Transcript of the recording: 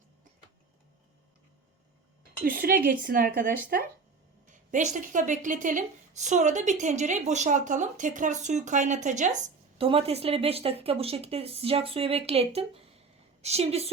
Üstüne geçsin arkadaşlar. 5 dakika bekletelim. Sonra da bir tencereye boşaltalım. Tekrar suyu kaynatacağız. Domatesleri 5 dakika bu şekilde sıcak suya beklettim. Şimdi